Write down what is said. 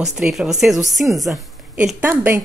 Mostrei pra vocês o cinza. Ele também.